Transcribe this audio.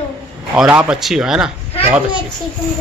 और आप अच्छी हो, है ना? बहुत अच्छी।